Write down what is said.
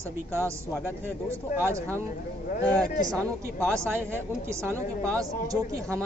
सभी का स्वागत है। दोस्तों, आज हम किसानों के पास आए हैं, उन किसानों के पास जो कि हमारे।